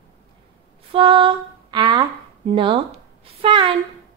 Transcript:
F, A, N, fan.